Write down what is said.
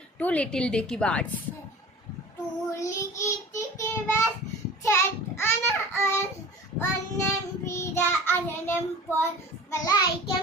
Two little dicky birds. Two little dicky birds sat on a earth, one name Peter, other name Paul. But I can.